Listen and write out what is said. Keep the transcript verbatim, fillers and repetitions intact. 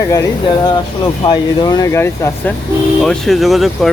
গাড়ি। যারা আসলে ভাই এই ধরনের গাড়ি চাচ্ছেন, অবশ্যই যোগাযোগ করবেন।